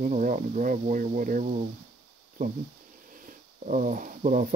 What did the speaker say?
Or out in the driveway or whatever or something. But I